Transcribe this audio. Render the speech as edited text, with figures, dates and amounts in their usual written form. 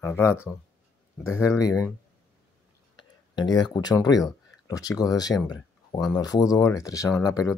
Al rato, desde el living, Nelida escuchó un ruido. Los chicos de siempre, jugando al fútbol, estrellaban la pelota.